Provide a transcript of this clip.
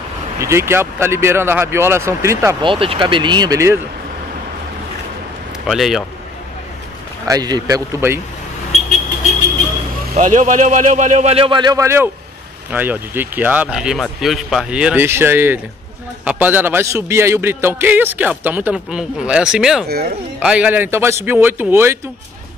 DJ Quiabo tá liberando a rabiola, são 30 voltas de cabelinho, beleza? Olha aí, ó. Aí, DJ, pega o tubo aí. Valeu, valeu, valeu, valeu, valeu, valeu, valeu. Aí, ó, DJ Quiabo, DJ Matheus, Parreira. Deixa ele. Rapaziada, vai subir aí o Britão. Que isso, Quiabo? Tá muito... É assim mesmo? É. Aí, galera, então vai subir um 88.